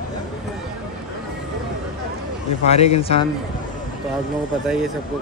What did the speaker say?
ये फारिग इंसान तो आप लोगों को पता ही है सबको।